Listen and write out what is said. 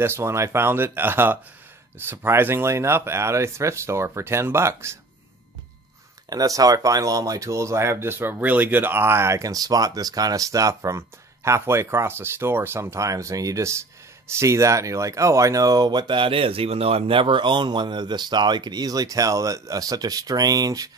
This one, I found it, surprisingly enough, at a thrift store for 10 bucks. And that's how I find all my tools. I have just a really good eye. I can spot this kind of stuff from halfway across the store sometimes, and you just see that and you're like, oh, I know what that is. Even though I've never owned one of this style, you could easily tell that such a strange